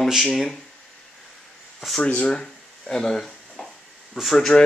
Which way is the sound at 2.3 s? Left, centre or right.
Centre.